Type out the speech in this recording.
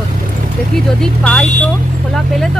দেখি যদি পাই তো, খোলা পেলে তো।